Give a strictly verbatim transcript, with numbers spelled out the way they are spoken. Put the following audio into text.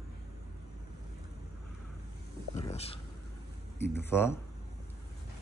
Raz i dwa.